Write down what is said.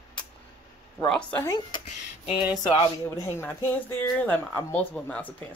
Ross, I think. And so I'll be able to hang my pants there, like my multiple amounts of pants.